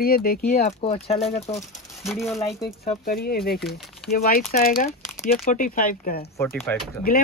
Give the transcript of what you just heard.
ये देखिए, आपको अच्छा लगा तो वीडियो लाइक वाइक सब करिए। देखिए ये वाइप्स आएगा, ये 45 का है। 45 का।